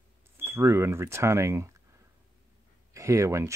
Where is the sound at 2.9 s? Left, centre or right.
Right.